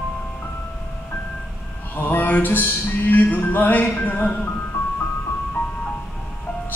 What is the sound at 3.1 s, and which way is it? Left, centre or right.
Music, left.